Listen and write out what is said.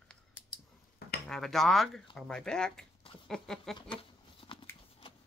I have a dog on my back.